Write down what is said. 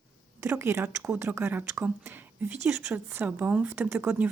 Drogi raczku, droga raczko, widzisz przed sobą w tym tygodniu.